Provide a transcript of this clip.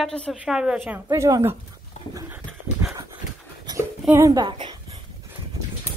Have to subscribe to our channel. 3, 2, 1, go. And back.